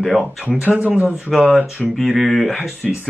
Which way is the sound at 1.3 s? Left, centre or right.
Centre.